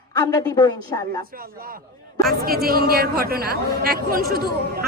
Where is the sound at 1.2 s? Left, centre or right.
Right.